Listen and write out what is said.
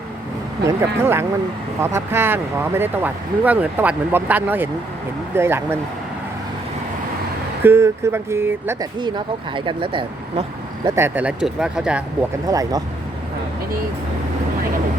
เหมือนกับข้างหลังมันอ๋อพับข้างอ๋อไม่ได้ตวัดนึกว่าเหมือนตวัดเหมือนบอมตันเนาะเห็นเดือยหลังมัน คือบางทีแล้วแต่ที่เนาะเขาขายกันแล้วแต่เนาะแล้วแต่แต่ละจุดว่าเขาจะบวกกันเท่าไหร่เนาะ ไอ้นี่ ข้างในกันเลย